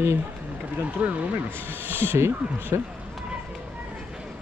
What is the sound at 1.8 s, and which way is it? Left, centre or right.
Speech, right.